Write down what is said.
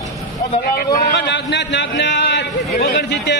Nagnath Nagnath 69.